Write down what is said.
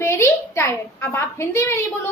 Very tired. अब आप हिंदी में नहीं बोलो।